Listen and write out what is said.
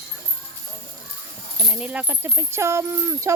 ขณะนี้เราก็จะไปชม